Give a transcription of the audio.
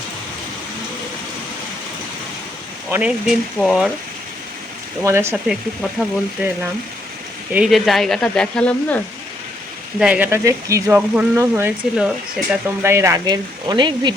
অনেক দিন পর তোমাদের সাথে একটু কথা বলতে এলাম। এই যে জায়গাটা দেখালাম না, জায়গাটা যে কি জঘন্য হয়েছিল সেটা তোমরা এর আগের অনেক ভিডিও।